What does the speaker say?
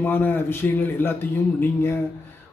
விஷயங்கள் எல்லாத்தையும் நீங்கள்